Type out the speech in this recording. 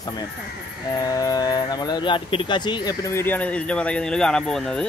സമയം നമ്മളൊരു കിടുക്കാച്ചി പിന്നെ വീഡിയോ ആണ് ഇതിന്റെ പുറകെ നിങ്ങൾ കാണാൻ പോകുന്നത്.